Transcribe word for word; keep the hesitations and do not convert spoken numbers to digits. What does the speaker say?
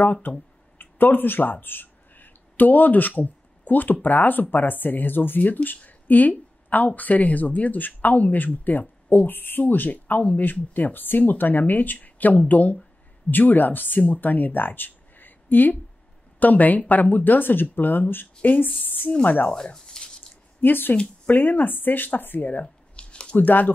Brotam de todos os lados, todos com curto prazo para serem resolvidos e, ao serem resolvidos ao mesmo tempo, ou surgem ao mesmo tempo, simultaneamente, que é um dom de Urano, simultaneidade. E também para mudança de planos em cima da hora. Isso em plena sexta-feira. Cuidado.